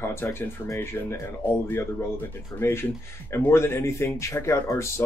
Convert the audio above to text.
Contact information and all of the other relevant information. And more than anything, check out our